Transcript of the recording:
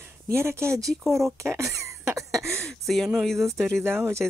Niĩ reke njikũrũke. So you know hizo stories za ocha.